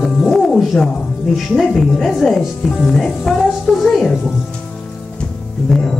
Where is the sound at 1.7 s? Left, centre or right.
Centre.